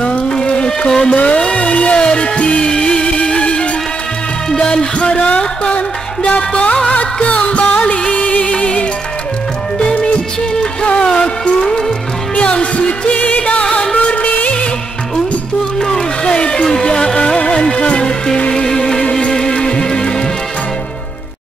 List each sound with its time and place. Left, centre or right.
0.0 s music: left
1.1 s music: left
10.5 s music: left
12.4 s music: left
13.1 s music: left
13.9 s music of bollywood: left
15.8 s music: centre
16.3 s a sound: left
16.6 s music: centre